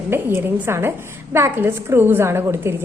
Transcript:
Earrings ആണ്. ബാക്കിൽ screws ആണ് കൊടുത്തിരിക്കുന്നത്.